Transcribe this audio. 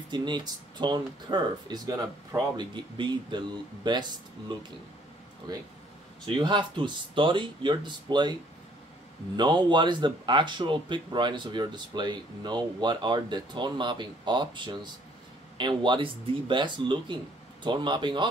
Nits tone curve is gonna probably be the best looking. Okay, so you have to study your display, know what is the actual peak brightness of your display, know what are the tone mapping options, and what is the best looking tone mapping.